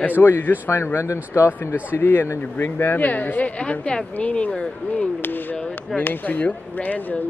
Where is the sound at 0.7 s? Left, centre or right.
Left.